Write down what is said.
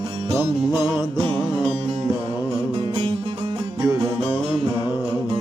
Damla damla gören.